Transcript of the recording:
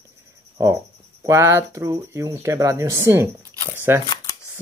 Ó, 4 e um quebradinho 5, tá certo?